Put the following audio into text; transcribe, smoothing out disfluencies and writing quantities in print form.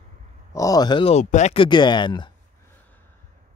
Oh, hello, back again.